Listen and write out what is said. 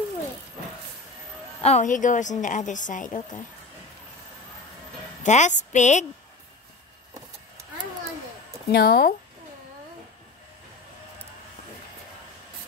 Oh, he goes in the other side. Okay. That's big. I want it. No.